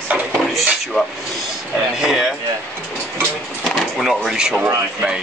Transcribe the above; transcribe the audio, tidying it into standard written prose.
Stew up. And here, we're not really sure what we've made.